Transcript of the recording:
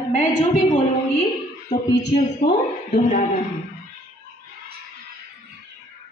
मैं जो भी बोलूँगी तो पीछे उसको दोहराना है।